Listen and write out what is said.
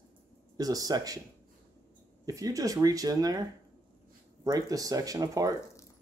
is a section. If you just reach in there, break the section apart,